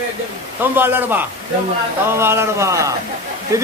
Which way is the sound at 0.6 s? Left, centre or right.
Centre.